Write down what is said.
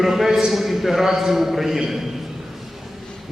Європейську інтеграцію України.